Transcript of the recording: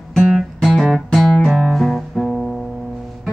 (no speech)